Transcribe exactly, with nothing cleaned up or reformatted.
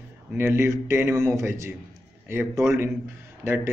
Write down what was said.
nearly ten millimeters of H G. I have told in that.